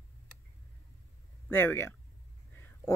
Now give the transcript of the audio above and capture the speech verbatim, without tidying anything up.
There we go.